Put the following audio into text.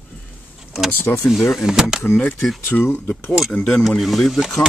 stuff in there and then connect it to the port. And then when you leave the car,